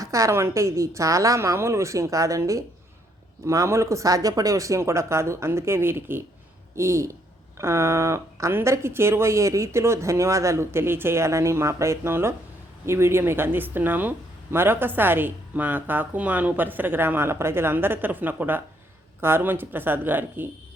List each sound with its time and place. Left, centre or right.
0.0 s speech: right